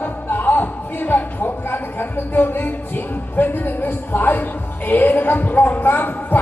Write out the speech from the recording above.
หนานี่แบบของการแข่งขันในเที่ยวนี้ชิงเป็นที่หนึ่งในสายเอนะครับร่องน้ำ